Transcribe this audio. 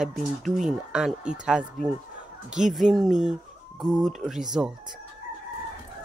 Been doing and it has been giving me good result.